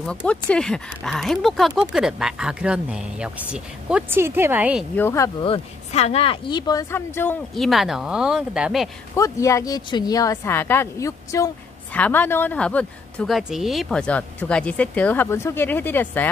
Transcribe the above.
꽃을, 행복한 꽃그릇. 그렇네. 역시 꽃이 테마인 요 화분 상하 2번 3종 2만원. 그 다음에 꽃 이야기 주니어 사각 6종 4만원 화분 두 가지 버전, 두 가지 세트 화분 소개를 해드렸어요.